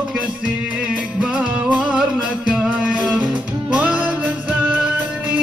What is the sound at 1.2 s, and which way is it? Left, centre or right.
Music, centre.